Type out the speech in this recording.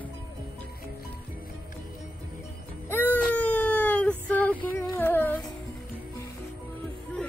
Ooh, so gross.